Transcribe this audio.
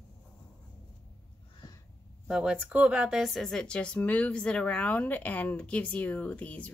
But what's cool about this is it just moves it around and gives you these